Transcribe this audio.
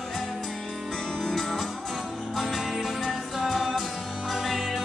Everything. I made a mess of, I made a